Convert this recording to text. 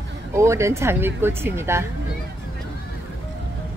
5월은 장미꽃입니다.